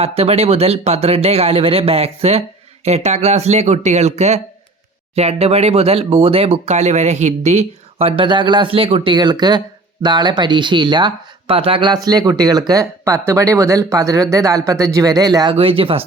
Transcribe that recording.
10 മണി മുതൽ 12:15 വരെ മാത്സ്. എട്ടാം ക്ലാസ്സിലെ കുട്ടികൾക്ക് 2 മണി മുതൽ 3:45 വരെ ഹിന്ദി. ഒൻപതാം ക്ലാസ്സിലെ കുട്ടികൾക്ക് നാളെ പരീക്ഷയില്ല. 10-ാം ക്ലാസ്സിലെ കുട്ടികൾക്ക് 10 മണി മുതൽ 11:45 വരെ ലാംഗ്വേജ് ഫസ്റ്റ്.